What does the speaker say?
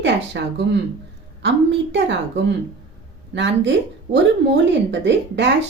Dash ஆகும். Ammeter ஆகும். 4. ஒரு மோல் என்பது டேஷ்.